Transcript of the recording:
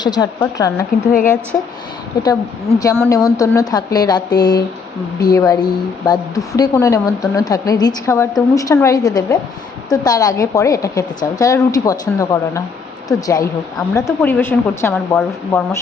ঝটপট রান্না কিন্তু হয়ে গেছে। এটা যেমন নেমন্তন্ন থাকলে রাতে বিয়ে বাড়ি বা দুপুরে কোনো নেমন্তন্ন থাকলে রিচ খাবার তো অনুষ্ঠান বাড়িতে দেবে, তো তার আগে পরে এটা খেতে চাও যারা রুটি পছন্দ করো না। তো যাই হোক, আমরা তো পরিবেশন করছি আমার বরমশাই।